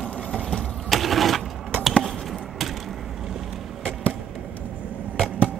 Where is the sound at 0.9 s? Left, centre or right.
Centre.